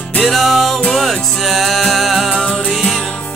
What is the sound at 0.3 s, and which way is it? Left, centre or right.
Music, centre.